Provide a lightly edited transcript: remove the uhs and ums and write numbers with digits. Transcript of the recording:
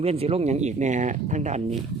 เวียนสิลงหยังอีกแน่ทางด้านนี้